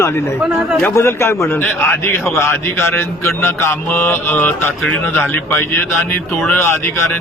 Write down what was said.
आलेलं आहे, याबद्दल काय म्हणाल? नाही, हो का, अधिकाऱ्यांकडनं कामं तातडीनं झाली पाहिजेत आणि थोडं अधिकाऱ्यांनी.